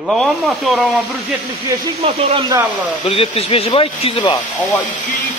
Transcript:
Lavan motor ama 175'lik motor hem de Allah. 175'i bor, 200'i bor. Ama 200.